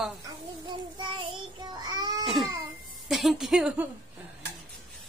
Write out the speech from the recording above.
Ang ganda ikaw ah. Thank you.